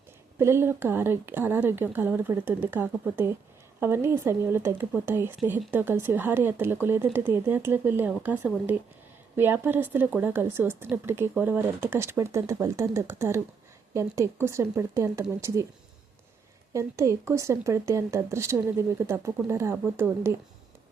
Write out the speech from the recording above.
పిల్లల యొక్క అనారోగ్యం కలవరపెడుతుంది. కాకపోతే అవన్నీ ఈ సమయంలో తగ్గిపోతాయి. స్నేహితులతో కలిసి విహారయాత్రలకు లేదంటే తీర్థయాత్రలకు వెళ్ళే అవకాశం ఉంది. వ్యాపారస్తులు కూడా కలిసి వస్తున్నప్పటికీ కూడా వారు ఎంత కష్టపడితే అంత ఫలితాన్ని దక్కుతారు. ఎంత ఎక్కువ శ్రమ పెడితే అంత మంచిది. ఎంత ఎక్కువ శ్రమ పెడితే అంత అదృష్టం అనేది మీకు తప్పకుండా రాబోతూ ఉంది.